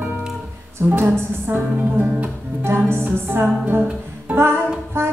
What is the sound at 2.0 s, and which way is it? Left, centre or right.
Music, centre.